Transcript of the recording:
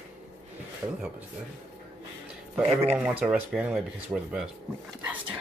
I really hope it's good. But everyone wants our recipe anyway because we're the best. We are the best.